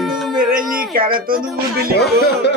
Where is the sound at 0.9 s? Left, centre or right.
Right.